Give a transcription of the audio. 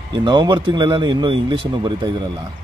ಈ ನವೆಂಬರ್ ತಿಂಗಳೆಲ್ಲ ಇನ್ನೂ ಇಂಗ್ಲೀಷನ್ನು ಬರಿತಾ ಇದ್ರಲ್ಲ.